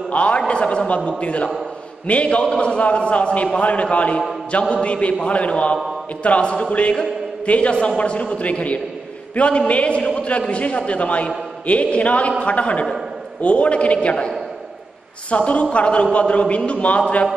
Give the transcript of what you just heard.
ආඩ්‍ය සැප සම්පත් භුක්ති විඳලා මේ ගෞතම සසාගත ශාසනය පහළ වෙන කාලේ ජම්බුද්වීපේ පහළ වෙනවා එක්තරා සිටු කුලයක තේජස් සම්පන්න සිටු පුත්‍රයෙක් හැටියට. පින්වත්නි, මේ සිටු පුත්‍රයාගේ විශේෂත්වය තමයි ඒ කෙනාගේ කටහඬට ඕන කෙනෙක් යටයි. සතුරු කරදර උපද්‍රව බින්දු මාත්‍රයක්.